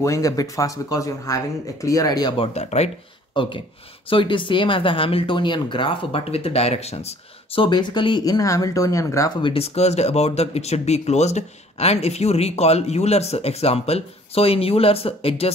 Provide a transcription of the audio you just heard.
Going a bit fast because you're having a clear idea about that, right? Okay, so it is same as the Hamiltonian graph but with the directions. So basically in Hamiltonian graph we discussed about the it should be closed, and if you recall Euler's example, so in Euler's edges